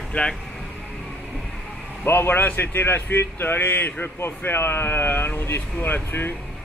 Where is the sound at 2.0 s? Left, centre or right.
Left.